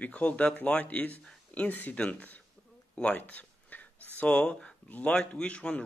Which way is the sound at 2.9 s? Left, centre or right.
Centre.